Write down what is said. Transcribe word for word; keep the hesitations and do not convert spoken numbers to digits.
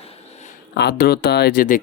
আর্দ্রতা এই যে।